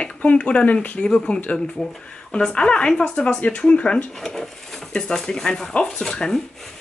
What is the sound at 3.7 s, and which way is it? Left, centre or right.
Speech, centre.